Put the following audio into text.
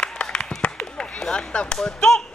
ドン。